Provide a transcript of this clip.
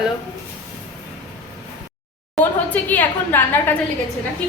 বোন হচ্ছে কি এখন রান্নার কাজে লেগেছে নাকি?